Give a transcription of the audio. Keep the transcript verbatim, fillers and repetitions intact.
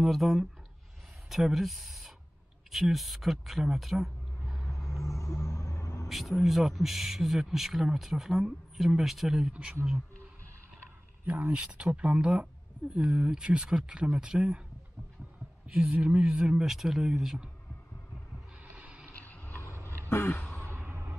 Sınırdan Tebriz iki yüz kırk kilometre. İşte yüz altmış yüz yetmiş kilometre falan yirmi beş T L'ye gitmiş olacağım. Yani işte toplamda iki yüz kırk kilometre yüz yirmi yüz yirmi beş T L'ye gideceğim.